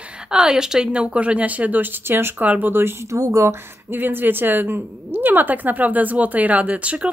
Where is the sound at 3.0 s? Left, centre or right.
Right.